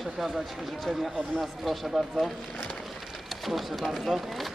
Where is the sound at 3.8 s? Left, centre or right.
Centre.